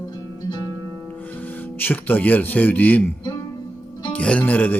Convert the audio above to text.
Çık da gel sevdiğim, gel nerede.